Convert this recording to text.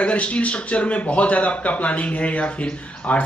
अगर steel structure में बहुत ज़्यादा आपका प्लानिंग है या फिर